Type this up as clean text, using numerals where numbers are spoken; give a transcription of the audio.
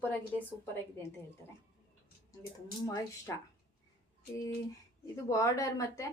ಸೂಪರಾಗಿದೆ, ಸೂಪರಾಗಿದೆ ಅಂತ ಹೇಳ್ತಾರೆ. ನನಗೆ ತುಂಬ ಇಷ್ಟ. ಇದು ಬಾರ್ಡರ್ ಮತ್ತು.